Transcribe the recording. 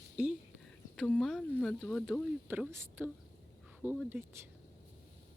І туман над водою просто ходить.